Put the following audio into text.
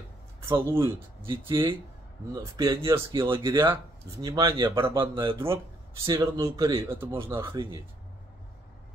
Фалуют детей в пионерские лагеря. Внимание, барабанная дробь, в Северную Корею. Это можно охренеть.